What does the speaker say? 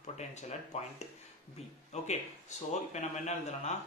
Potential at point B. Okay, so இப்போ நம்ம என்ன எழுதலாம்னா,